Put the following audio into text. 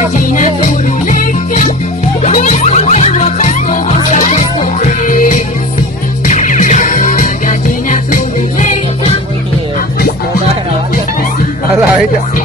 Gallina turuleca, puesto nuevo, puesto 2, puesto 3. La gallina turuleca. A la bestia.